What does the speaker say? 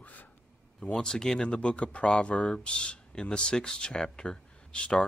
And once again in the book of Proverbs, in the 6th chapter, starting